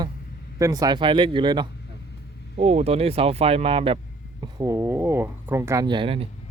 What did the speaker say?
เป็นสายไฟเล็กอยู่เลยเนาะ โอ้ตอนนี้เสาไฟมาแบบ โอ้โห โครงการใหญ่นะนี่